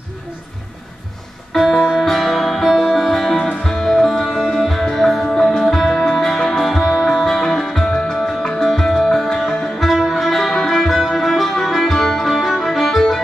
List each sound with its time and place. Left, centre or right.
1.5 s music: centre